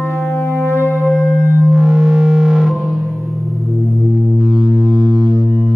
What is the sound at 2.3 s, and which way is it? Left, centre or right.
Music, centre.